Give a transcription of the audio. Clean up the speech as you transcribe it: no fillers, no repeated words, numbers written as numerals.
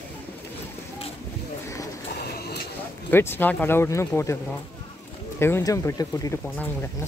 Pets not அலௌடுன்னு போட்டுருக்கோம். தெரிஞ்சும் bed கூட்டிகிட்டு போனால் உங்களுக்கு என்ன?